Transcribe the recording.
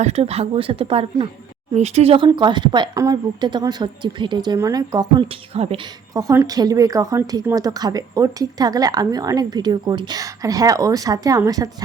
কষ্টের ভাগ বসাতে পারবো না। মিষ্টি যখন কষ্ট পায় আমার বুকটা তখন সত্যি ফেটে যায়, মনে হয় কখন ঠিক হবে, কখন খেলবে, কখন ঠিক মতো খাবে। ও ঠিক থাকলে আমি অনেক ভিডিও করি। আর হ্যাঁ, ওর সাথে আমার সাথে।